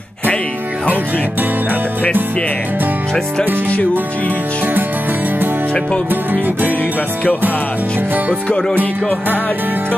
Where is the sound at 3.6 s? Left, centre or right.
Left.